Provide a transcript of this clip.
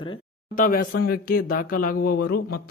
ಉನ್ನತ ವ್ಯಾಸಂಗಕ್ಕೆ ದಾಖಲಾಗುವವರು ಮತ್ತು.